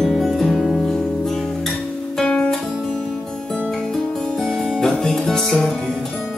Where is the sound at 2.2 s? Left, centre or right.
Left.